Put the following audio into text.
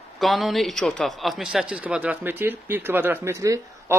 Qanuni 2 otaq, 68 kvadrat metr, 1 kvadrat metri.